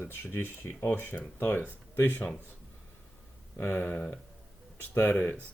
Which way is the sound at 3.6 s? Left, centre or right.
Left.